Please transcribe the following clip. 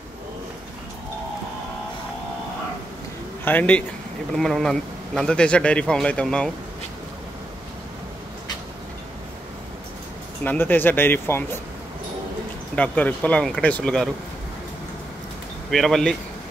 Hi అండి, ఇప్పుడు మనం నందతేజ డైరీ ఫామ్లో అయితే ఉన్నాము. Nandateja dairy farms doctor Ippala Venkateswarlu గారు, వీరవల్లి.